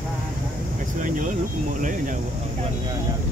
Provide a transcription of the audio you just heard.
Ngày xưa anh nhớ lúc lấy ở nhà ở vườn nhà.